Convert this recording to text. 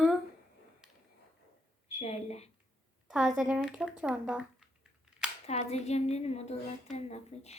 Şöyle. Tazelemek yok ki onda. Tazeleyeceğim dedim, o da zaten lafı.